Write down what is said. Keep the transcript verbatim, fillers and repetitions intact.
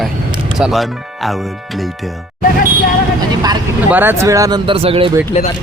चला. One hour later. बऱ्याच वेळानंतर सगळे भेटलेत आणि.